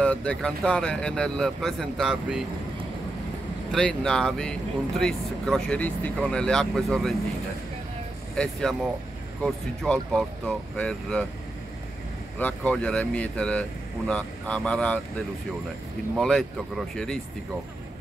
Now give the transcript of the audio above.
Decantare e nel presentarvi tre navi, un tris crocieristico nelle acque sorrentine, e siamo corsi giù al porto per raccogliere e mietere una amara delusione. Il moletto crocieristico